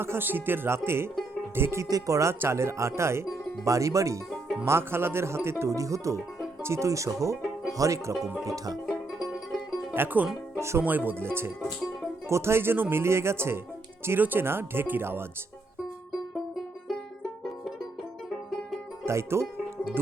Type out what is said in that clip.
মাখা শীতের রাতে ঢেকিতে করা চালের আটায় বাড়ি বাড়ি মা খালাদের হাতে তৈরি হতো চিতইসহ হরেক রকম পিঠা। এখন সময় বদলেছে, কোথায় যেন মিলিয়ে গেছে চিরচেনা ঢেকির আওয়াজ। তাই তো।